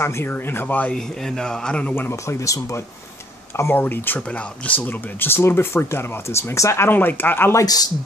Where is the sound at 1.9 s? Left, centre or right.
Left.